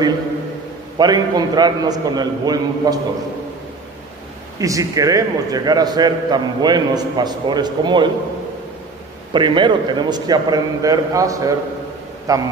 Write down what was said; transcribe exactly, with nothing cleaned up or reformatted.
Para encontrarnos con el buen pastor. Y si queremos llegar a ser tan buenos pastores como él, primero tenemos que aprender a ser tan